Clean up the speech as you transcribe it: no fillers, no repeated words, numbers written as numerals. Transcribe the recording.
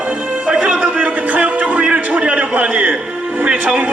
그런데도 이렇게 타협적으로 일을 처리하려고 하니 우리 정부.